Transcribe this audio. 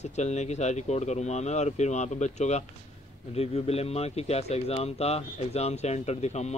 से चलने की सारी रिकॉर्ड करूँगा मैं, और फिर वहाँ पे बच्चों का रिव्यू भी लेम्मा कि कैसा एग्ज़ाम था, एग्ज़ाम सेंटर दिखाऊंगा।